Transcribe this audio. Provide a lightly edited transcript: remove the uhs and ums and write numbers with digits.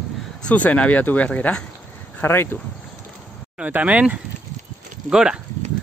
Zuzen abiatu behar gera. Jarraitu. Bueno, eta hemen, gora.